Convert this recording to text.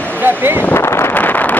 Já tem?